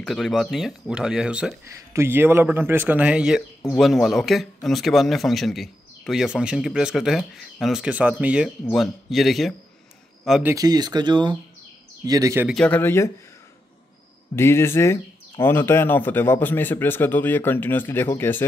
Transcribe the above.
दिक्कत वाली बात नहीं है, उठा लिया है उसे। तो ये वाला बटन प्रेस करना है, ये 1 वाला, ओके। एंड उसके बाद में फंक्शन की, तो ये फंक्शन की प्रेस करते हैं एंड उसके साथ में ये 1, ये देखिए। अब देखिए इसका जो, ये देखिए अभी क्या कर रही है, धीरे से ऑन होता है एंड ऑफ होता है। वापस मैं इसे प्रेस करता हूँ तो ये कंटिन्यूसली देखो कैसे।